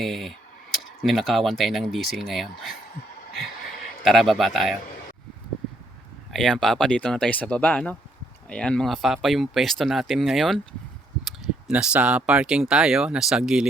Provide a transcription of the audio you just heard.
Ninakawan tayo ng diesel ngayon. Tara, baba tayo. Ayan, Papa, dito na tayo sa baba, no? Ayan, mga Papa, yung pwesto natin ngayon. Nasa parking tayo, nasa gilid.